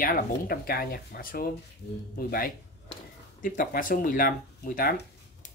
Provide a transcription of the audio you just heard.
Giá là 400k nha, mã số 17. Tiếp tục mã số 15, 18.